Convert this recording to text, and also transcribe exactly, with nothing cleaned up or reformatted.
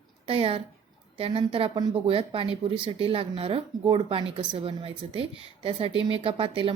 तयार. त्यानंतर आपण बघूयात पाणीपुरीसाठी लागणारं गोड पाणी कसं बनवायचं ते. त्यासाठी मी एका पातेल्यामध्ये.